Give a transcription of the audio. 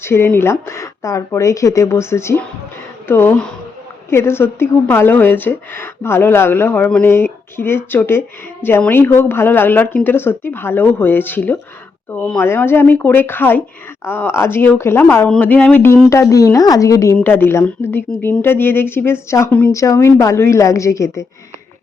সেরে নিলাম, তারপরে খেতে বসেছি। তো খেতে সত্যি খুব ভালো হয়েছে, ভালো লাগলো। মানে খিদের চোটে যেমনই হোক ভালো লাগলো, আর কিন্তু এটা সত্যি ভালোও হয়েছিল। তো মাঝে মাঝে আমি করে খাই, আজকেও খেলাম। আর অন্যদিন আমি ডিমটা দিই না, আজকে ডিমটা দিলাম। ডিমটা দিয়ে দেখছি বেশ চাউমিন চাউমিন ভালোই লাগছে খেতে।